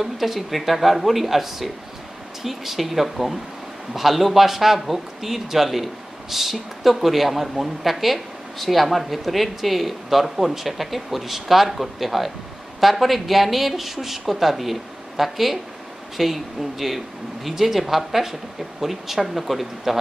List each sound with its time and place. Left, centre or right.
0.0 s a woman's voice: centre